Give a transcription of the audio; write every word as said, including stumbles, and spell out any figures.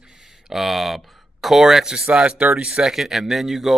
Uh, core exercise, thirty seconds, and then you go.